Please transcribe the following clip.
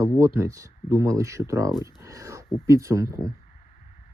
Вотниць, думали, що травить. У підсумку.